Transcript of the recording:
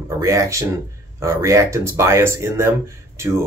a reactance bias in them to